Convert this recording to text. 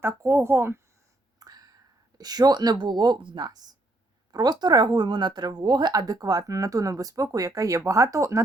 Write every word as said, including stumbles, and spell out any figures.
Такого, що не було в нас. Просто реагуємо на тривоги адекватно на ту небезпеку, яка є. Багато на.